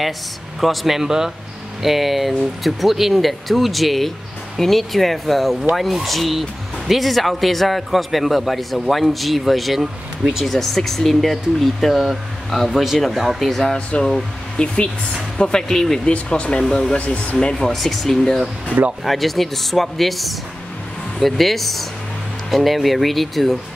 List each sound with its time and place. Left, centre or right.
0.6 s speech: centre
13.4 s speech: centre
14.6 s speech: left
15.7 s speech: centre
16.1 s speech: left
17.4 s speech: centre
17.6 s speech: centre